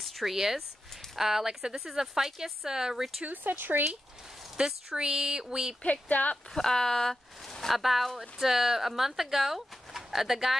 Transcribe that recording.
Tree is. Like I said, this is a Ficus retusa tree. This tree we picked up about a month ago. The guy